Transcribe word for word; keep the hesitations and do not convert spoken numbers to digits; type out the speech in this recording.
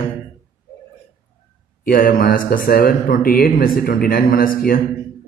ये आया माइनस का seven, twenty eight में से twenty nine minus किया।